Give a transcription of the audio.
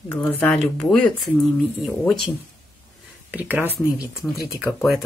Глаза любуются ними и очень прекрасный вид. Смотрите, какой это.